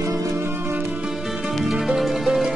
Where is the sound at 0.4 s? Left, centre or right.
Right.